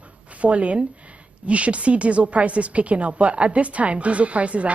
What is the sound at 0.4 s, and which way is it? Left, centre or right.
A woman's voice, right.